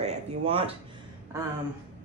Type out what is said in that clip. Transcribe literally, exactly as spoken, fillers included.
If you want. Um,